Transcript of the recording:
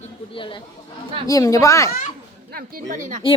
กินผู้เดียวเลย อิ่มอยู่บ่อ้าย น้ำกินบ่นี่นะ อิ่ม